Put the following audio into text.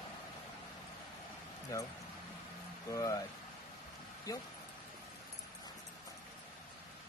No. Good. Heel.